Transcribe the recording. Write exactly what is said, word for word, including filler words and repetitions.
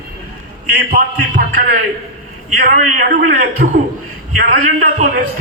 ఈ పార్టీ పక్కనే ఇరవై అడుగుల ఎత్తుకు ఎర్రజెండాతో లేస్తే.